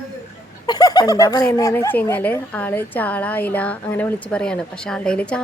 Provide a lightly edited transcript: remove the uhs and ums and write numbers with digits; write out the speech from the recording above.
എന്താ പറയുന്നതെന്ന് വെച്ച് കഴിഞ്ഞാൽ ആള് ചാള അയില അങ്ങനെ വിളിച്ച് പറയാണ്. പക്ഷെ ആളുടെ കയ്യിൽ.